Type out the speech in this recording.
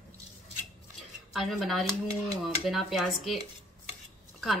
आज मैं बना रही हूँ बिना प्याज के खाना।